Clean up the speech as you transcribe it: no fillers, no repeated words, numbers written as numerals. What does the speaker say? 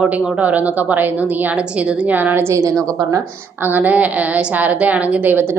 അങ്ങോട്ടും ഇങ്ങോട്ടും ഓരോന്നൊക്കെ പറയുന്നു. നീയാണ് ചെയ്തത്, ഞാനാണ് ചെയ്തതെന്നൊക്കെ പറഞ്ഞ്. അങ്ങനെ ശാരദയാണെങ്കിൽ ദൈവത്തിന്.